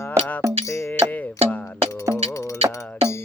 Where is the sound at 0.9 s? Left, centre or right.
Left.